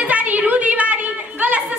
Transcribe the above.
जारी रुदिवारी गलस।